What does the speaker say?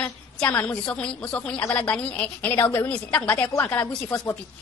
Chairman, mo sì sọ fún yín, mo sọ fún yín, àgbàlagbà ní ẹlẹ́dàá ọgbẹ̀rún nìsín. Dákùngbà tẹ́ kó wà nkàrà gúúsì first copy.